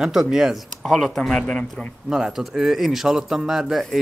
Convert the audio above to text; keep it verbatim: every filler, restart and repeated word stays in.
Nem tudod, mi ez? Hallottam már, de nem tudom. Na látod, én is hallottam már, de én